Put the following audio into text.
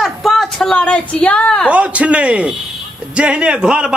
पक्ष लड़ै छियै? पक्ष नहि, जेहने घर।